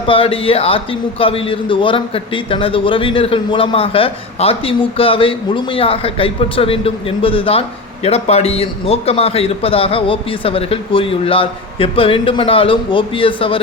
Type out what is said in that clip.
எடப்பாடியை அதிமுகவில் இருந்து ஓரம் கட்டி தனது உறவினர்கள் மூலமாக அதிமுகவை முழுமையாக கைப்பற்ற வேண்டும் என்பதுதான் எடப்பாடியின் நோக்கமாக இருப்பதாக ஓபிஎஸ் அவர்கள் கூறியுள்ளார். எப்ப வேண்டுமானாலும் ஓபிஎஸ்.